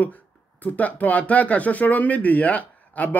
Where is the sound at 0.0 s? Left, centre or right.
Left.